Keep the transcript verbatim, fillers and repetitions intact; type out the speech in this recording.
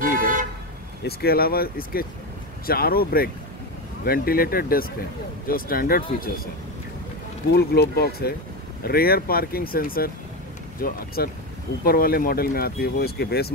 है। इसके अलावा इसके चारों break ventilated disc हैं जो स्टैंडर्ड फीचर्स हैं। Cool glove box है, rear parking sensor जो अक्सर ऊपर वाले मॉडल में आती है वो इसके बेस।